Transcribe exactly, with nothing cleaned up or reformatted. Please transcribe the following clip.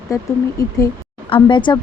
तर तुम्ही इथे आंब्याचा.